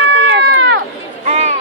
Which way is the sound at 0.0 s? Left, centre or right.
Right.